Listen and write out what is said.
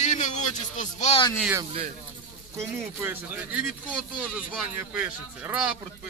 Ім'я, отчество, звання, блядь. Кому пишете? І від кого теж звання пишеться. Рапорт.